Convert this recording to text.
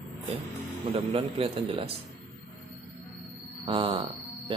Oke, mudah-mudahan kelihatan jelas. Nah, ya.